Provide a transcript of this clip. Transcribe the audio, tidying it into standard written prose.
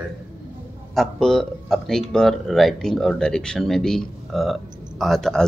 आपने एक बार राइटिंग और डायरेक्शन में भी हाथ।